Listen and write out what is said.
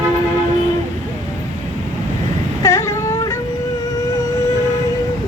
തലോടും.